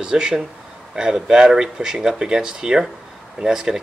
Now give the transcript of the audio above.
Position. I have a battery pushing up against here, and that's going to